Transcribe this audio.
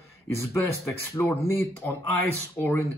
Is best explored neat on ice or in